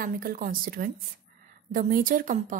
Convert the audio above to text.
Chemical constituents. The major compound.